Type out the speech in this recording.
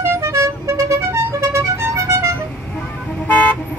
(no speech)